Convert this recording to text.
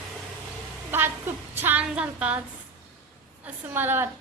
भात खूप छान झालता आज असं मला वाटतं.